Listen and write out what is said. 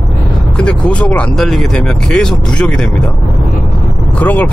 근데 고속을 안 달리게 되면 계속 누적이 됩니다. 그런 걸.